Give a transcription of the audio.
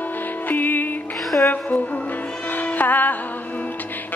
Be careful out.